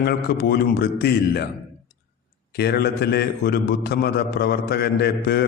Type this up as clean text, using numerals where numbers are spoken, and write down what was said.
ങ്ങൾക്ക് പോലും വൃത്തിയില്ല. കേരളത്തിലെ ഒരു ബുദ്ധമത പ്രവർത്തകന്റെ പേർ.